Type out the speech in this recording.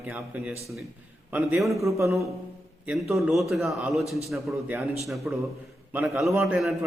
జ్ఞాపకం చేస్తుంది. మన దేవుని కృపను ఎంతో లోతుగా ఆలోచించినప్పుడు, ధ్యానించినప్పుడు మనకు అలవాటైనటువంటి